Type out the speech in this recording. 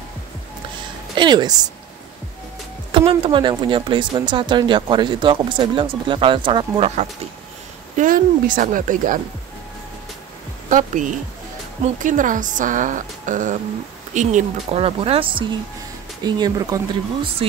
Anyways, teman-teman yang punya placement Saturn di Aquarius itu aku bisa bilang sebetulnya kalian sangat murah hati dan bisa nggak tegaan. Tapi mungkin rasa ingin berkolaborasi, ingin berkontribusi.